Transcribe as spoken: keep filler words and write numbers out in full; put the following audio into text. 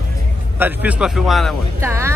Tá difícil pra filmar, né, amor? Tá.